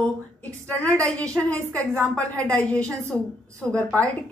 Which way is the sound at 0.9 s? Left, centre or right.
Centre.